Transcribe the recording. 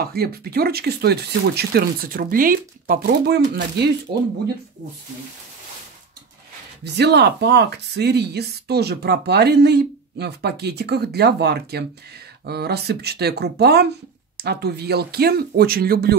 Хлеб в пятерочке стоит всего 14 рублей. Попробуем, надеюсь, он будет вкусный. Взяла по акции рис, тоже пропаренный, в пакетиках для варки. Рассыпчатая крупа от Увелки. Очень люблю.